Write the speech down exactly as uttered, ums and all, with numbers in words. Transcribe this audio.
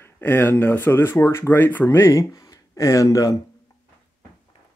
And uh, so this works great for me. And um,